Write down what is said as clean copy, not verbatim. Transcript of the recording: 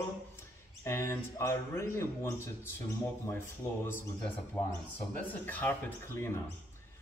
And I really wanted to mop my floors with this appliance. So that's a carpet cleaner.